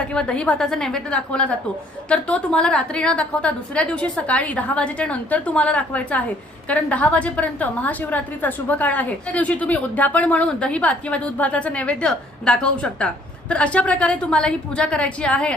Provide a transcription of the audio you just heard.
किंवा दही भाताचा नैवेद्य दाखवला जातो, तर तो तुम्हाला रात्री न दाखवता दुसऱ्या दिवशी सकाळी 10 वाजेच्या नंतर तुम्हाला दाखवायचा आहे, कारण 10 वाजेपर्यंत महाशिवरात्रीचा शुभ काळ आहे. त्या दिवशी तुम्ही उद्यापन म्हणून दही भात किंवा दूध भाताचा नैवेद्य दाखवू शकता. तर अशा प्रकारे तुम्हाला ही पूजा करायची आहे.